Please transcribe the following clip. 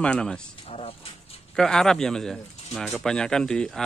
Mana, Mas? Arab. Ke Arab ya, Mas ya? Nah, kebanyakan di